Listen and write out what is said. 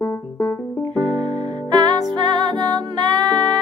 I swear the